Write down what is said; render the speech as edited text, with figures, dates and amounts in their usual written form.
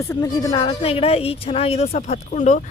ಮೇಲೆ ಇದು ನಾಲ್ಕನೇ ಗಿಡ. ಈಗ ಚೆನ್ನಾಗಿದು ಸ್ವಲ್ಪ ಹತ್ಕೊಂಡು.